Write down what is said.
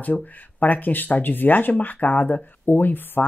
Para quem está de viagem marcada ou em